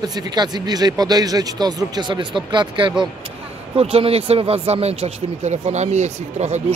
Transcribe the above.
Specyfikacji bliżej podejrzeć, to zróbcie sobie stop klatkę, bo kurczę, no nie chcemy Was zamęczać tymi telefonami, jest ich trochę dużo.